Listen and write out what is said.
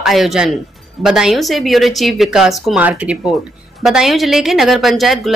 आयोजन। बदायूं से bureau chief विकास कुमार की रिपोर्ट। बदायूं जिले के नगर पंचायत।